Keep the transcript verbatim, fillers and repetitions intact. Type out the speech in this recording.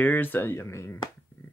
Years, I mean,